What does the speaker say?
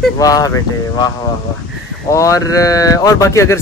वाह बेटे वाह वाह वाह। और बाकी अगर।